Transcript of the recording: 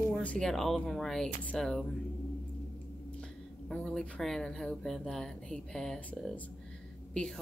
He got all of them right. So I'm really praying and hoping that he passes.